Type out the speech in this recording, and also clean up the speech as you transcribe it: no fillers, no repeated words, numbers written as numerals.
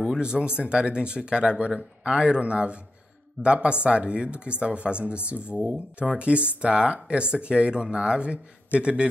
Barulhos. Vamos tentar identificar agora a aeronave da Passaredo que estava fazendo esse voo. Então aqui está, essa aqui é a aeronave PTB